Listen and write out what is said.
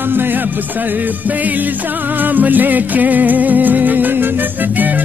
मैं अब सर पे इल्जाम लेके।